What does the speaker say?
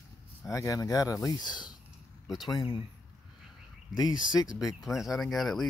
I got at least between these 6 big plants, I done got at least